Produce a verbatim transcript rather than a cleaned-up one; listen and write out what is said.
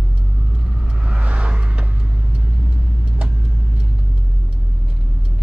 (no speech)